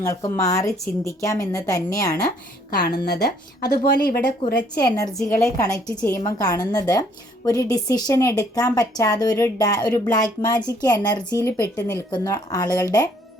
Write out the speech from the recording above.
നിങ്ങൾക്ക് മാറി ചിന്തിക്കാമെന്ന് തന്നെയാണ് കാണുന്നത്. അതുപോലെ ഇവിടെ കുറച്ച് എനർജികളെ കണക്റ്റ് ചെയ്യുമ്പം കാണുന്നത് ഒരു ഡിസിഷൻ എടുക്കാൻ പറ്റാതെ ഒരു ബ്ലാക്ക് മാജിക് എനർജിയിൽ പെട്ട് നിൽക്കുന്ന ആളുകളുടെ.